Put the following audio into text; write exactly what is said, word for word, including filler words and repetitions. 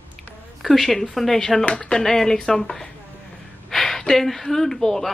Cushion Foundation och den är liksom, det är en hudvårdande.